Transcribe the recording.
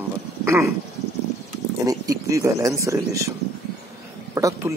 यानी equivalence relation. बेटा।